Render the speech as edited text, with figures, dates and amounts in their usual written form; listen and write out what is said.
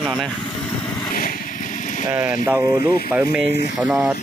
No na. Ntaus lub pawv me hauv no.